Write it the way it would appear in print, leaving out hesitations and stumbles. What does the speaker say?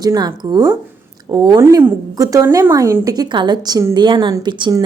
నాకు ఓన్లీ ముగ్గుతోనే మా ఇంటికి కలొచ్చింది అని అనిపించింది.